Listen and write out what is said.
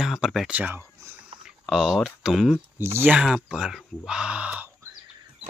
यहाँ पर बैठ जाओ और तुम यहाँ पर। वाह।